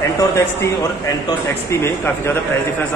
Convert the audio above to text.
Ntorq XT और Ntorq XP में काफ़ी ज़्यादा प्राइस डिफरेंस।